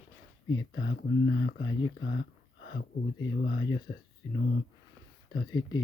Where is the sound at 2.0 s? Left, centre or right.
Left.